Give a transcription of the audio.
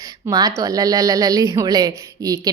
ಮಾತು ಅಲ್ಲಲ್ಲಲ್ಲಲ್ಲಿ ಒಳ್ಳೆ ಈ.